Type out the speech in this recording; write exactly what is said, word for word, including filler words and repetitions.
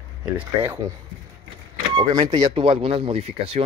El espejo. Obviamente ya tuvo algunas modificaciones.